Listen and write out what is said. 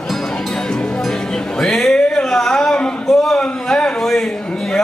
Well, I'm going that way.